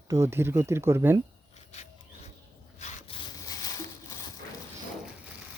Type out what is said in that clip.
একটু ধীর গতির করবেন।